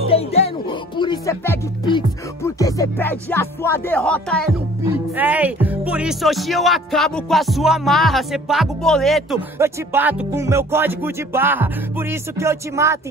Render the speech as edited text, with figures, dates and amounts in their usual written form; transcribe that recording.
Entendendo? Por isso é pegue Pix, porque cê perde a sua derrota é no Pix. Ei, por isso hoje eu acabo com a sua marra. Cê paga o boleto, eu te bato com o meu código de barra. Por isso que eu te mato.